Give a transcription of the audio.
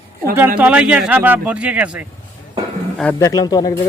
উঠান তলায় গিয়ে সব ভরিয়ে গেছে। আর দেখলাম তো অনেক জায়গায়।